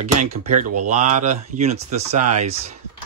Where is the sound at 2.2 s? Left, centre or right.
Right.